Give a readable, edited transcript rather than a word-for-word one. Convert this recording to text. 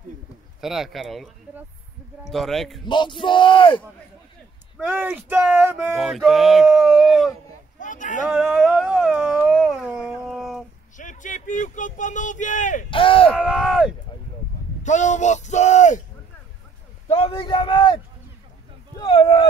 Teraz Karol. Dorek. Mocniej! My chcemy Wojtek. gol! La la la la la! Szybciej piłką, panowie! Dawaj! Karol, mocniej! To wygra mecz! La, la.